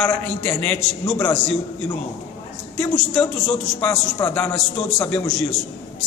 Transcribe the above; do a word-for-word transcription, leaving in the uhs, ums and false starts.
A internet no Brasil e no mundo. Temos tantos outros passos para dar, nós todos sabemos disso.